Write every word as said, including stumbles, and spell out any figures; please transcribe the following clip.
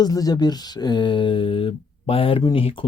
Hızlıca bir e, Bayern Münih'i.